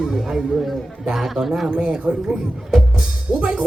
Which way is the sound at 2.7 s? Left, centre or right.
Right.